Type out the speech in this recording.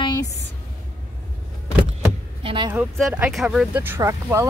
Nice. And I hope that I covered the truck well